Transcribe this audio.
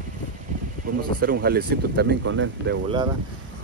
Vamos a hacer un jalecito también con él de volada.